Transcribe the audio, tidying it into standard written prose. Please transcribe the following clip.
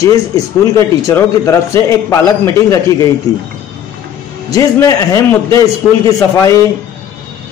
School के टीचरों की तरफ से एक पालक मीटिंग रखी गई थी, जिसमें अहम मुद्दे स्कूल की सफाई।